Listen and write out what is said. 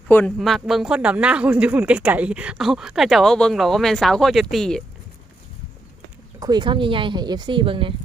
พุ่นมักเบิ่งคนดำนาพุ่นอยู่พุ่นไกลๆ เอาเขาเจ้าเอาเบิ่งดอกว่าแม่นสาวโคโยตี้ คุยคำใหญ่ๆให้ FC เบิ่งแหน่